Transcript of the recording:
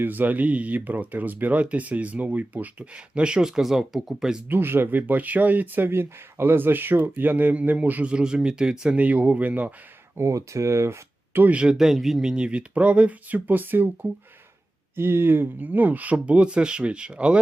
Взагалі її брати. Розбирайтеся із Новою поштою. На що сказав покупець, дуже вибачається він, але за що я не можу зрозуміти, це не його вина. От, в той же день він мені відправив цю посилку, і, ну, щоб було це швидше. Але